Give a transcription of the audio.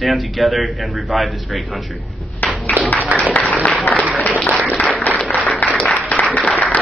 Stand together and revive this great country.